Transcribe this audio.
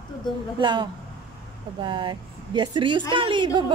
Lah, bye bye. Dia serius sekali. Bye.